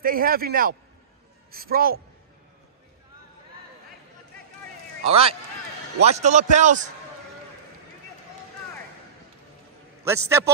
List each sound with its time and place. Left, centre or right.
0.0 s a man's voice: right
5.0 s a man's voice: centre
10.0 s a man's voice: centre